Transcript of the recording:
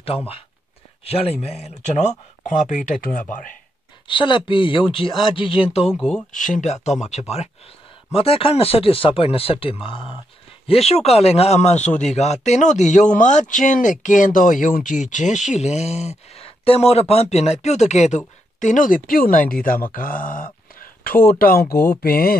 တောင်းပါရလိမ့်မယ်လို့ကျွန်တော်ခွန်အားပေးတိုက်တွန်းရပါတယ်။ဆက်လက်ပြီးယုံကြည်အားကြီးခြင်းသုံးကိုရှင်းပြတော့မှာဖြစ်ပါတယ်။မဿဲခန်း21စာပိုဒ်21မှာယေရှုကလည်းငါအမှန်ဆိုသည်ကားသင်တို့သည်ယုံမှားခြင်းနှင့်ကင်းသောယုံကြည်ခြင်းရှိလျှင်သင်္ဘောတစ်ဖန်းပြင်၌ပြုသကဲ့သို့သင်တို့သည်ပြုနိုင်သည်သာမကထိုတောင်ကိုပင်။